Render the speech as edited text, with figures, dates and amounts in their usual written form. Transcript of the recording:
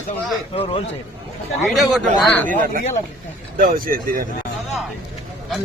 Video కొట్టున్నా.